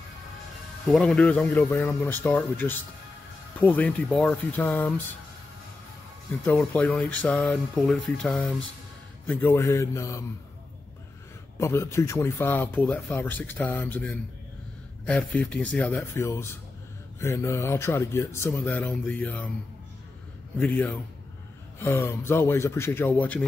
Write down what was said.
But what I'm going to do is I'm going to get over there and I'm going to start with just pull the empty bar a few times and throw a plate on each side and pull it a few times. Then go ahead and bump it up 225, pull that 5 or 6 times, and then add 50 and see how that feels. And I'll try to get some of that on the video. As always, I appreciate y'all watching.